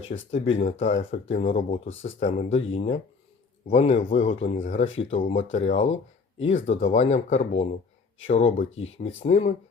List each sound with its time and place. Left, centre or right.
0.1 s speech: left
1.9 s speech: left
2.1 s speech: left
8.7 s speech: left
9.2 s speech: left